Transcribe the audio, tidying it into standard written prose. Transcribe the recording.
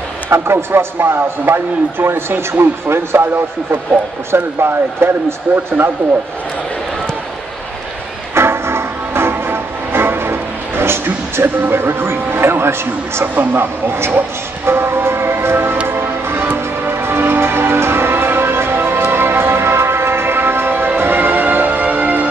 I'm Coach Les Miles, inviting you to join us each week for Inside LSU Football, presented by Academy Sports and Outdoors. Students everywhere agree LSU is a phenomenal choice.